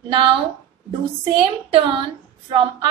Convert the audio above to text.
Now do same turn from